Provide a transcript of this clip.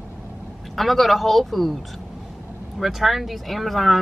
I'm gonna go to Whole Foods, return these Amazon.